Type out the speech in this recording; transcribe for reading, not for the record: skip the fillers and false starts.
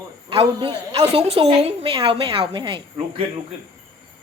เอาสูงสูงไม่เอาไม่เอาไม่ให้ ลุกขึ้นลุกขึ้น